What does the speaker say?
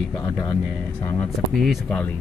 Keadaannya sangat sepi sekali.